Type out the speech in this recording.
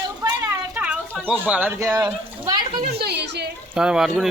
કોક ભારત ગયા. વાટકો કેમ જોઈએ છે? તારે વાટકું.